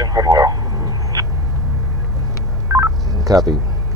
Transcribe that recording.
Goodwill. Copy.